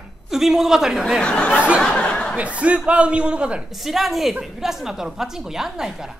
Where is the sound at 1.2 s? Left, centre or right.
Left.